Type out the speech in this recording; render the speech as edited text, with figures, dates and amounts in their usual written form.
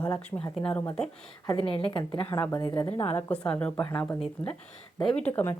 ಗೃಹಲಕ್ಷ್ಮಿ 16 ಮತ್ತು 17ನೇ ಕಂತಿನ ಹಣ ಬಂದಿದ್ರೆ, ಅಂದರೆ 4000 ರೂಪಾಯಿ ಹಣ ಬಂದಿತ್ತಂದರೆ ದಯವಿಟ್ಟು ಕಮೆಂಟ್.